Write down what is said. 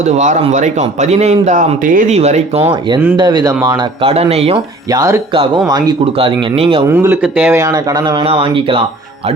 வாரம் வரைக்கும் 15ஆம் தேதி வரைக்கும் எந்த விதமான கடனையும் யாருக்காகவும் வாங்கி கொடுக்காதீங்க. நீங்கள் உங்களுக்கு தேவையான கடனை வேணால் வாங்கிக்கலாம்.